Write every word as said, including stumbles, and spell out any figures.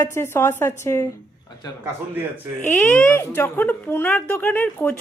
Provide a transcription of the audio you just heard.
আছে, সস আছে। কাসুন্দি আছে। এ যখন পুনার দোকানের।